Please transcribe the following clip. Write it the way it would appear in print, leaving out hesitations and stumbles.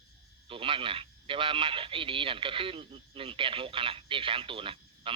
ตัวมักนะแต่ว่ามักไอ้ดีนั่นก็คือ186หั่นละเลขสามตัวนะประ